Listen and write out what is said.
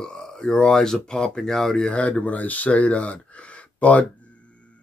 Your eyes are popping out of your head when I say that. But